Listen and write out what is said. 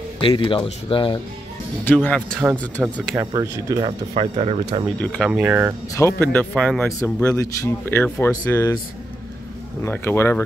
$80 for that. You do have tons and tons of campers. You do have to fight that every time you do come here. I was hoping to find like some really cheap Air Forces and like a whatever.